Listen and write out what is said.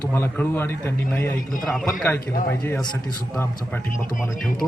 तुम्हाला कळवू आणि त्यांनी नाही ऐकलं तर आपण काय केलं पाहिजे यासाठी सुद्धा आमचा पाठिंबा तुम्हाला ठेवतो.